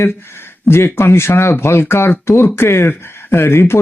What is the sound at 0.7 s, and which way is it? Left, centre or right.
Speech, left.